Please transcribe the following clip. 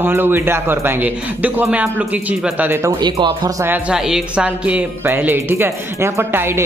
हम लोग विड्रा कर पाएंगे। देखो मैं आप लोग की एक चीज बता देता हूँ, एक ऑफर आया था एक साल के पहले, ठीक है, यहाँ पर टाइड।